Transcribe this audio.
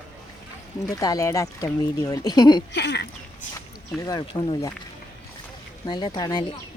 എന്റെ തലയുടെ അറ്റം വീഡിയോയിൽ. അത് കുഴപ്പമൊന്നുമില്ല, നല്ല തണൽ.